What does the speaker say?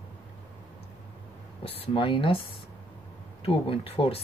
أس minus 2.4.